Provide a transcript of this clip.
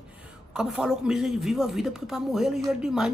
O cara falou comigo, ele viva a vida, porque pra morrer é ligeiro demais.